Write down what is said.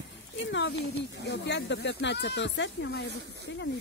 І Новий рік, і опять до 15 серпня має бути спиляний.